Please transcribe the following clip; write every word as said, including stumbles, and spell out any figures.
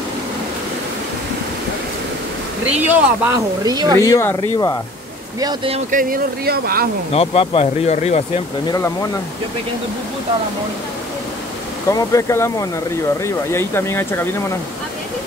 Río abajo, río, río arriba. Arriba. Viejo, teníamos que venir los ríos abajo. No, papá, es río arriba siempre. Mira la mona. Yo pequeño puputa la mona. ¿Cómo pesca la mona? Río arriba. Y ahí también hay chacalines, mona.